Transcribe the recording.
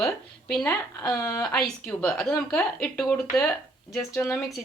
പിന്നെ ice cube, അത് നമുക്ക് ഇട്ട് കൊടുത്ത് ജസ്റ്റ് ഒന്ന് മിക്സി.